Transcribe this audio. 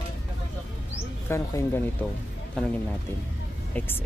Kano kayong ganito? Tanungin natin. XL.